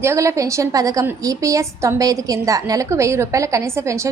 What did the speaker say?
ఉద్యోగుల పెన్షన్ పథకం EPS 95 కింద నెలకు 1000 రూపాయల కనీస పెన్షన్.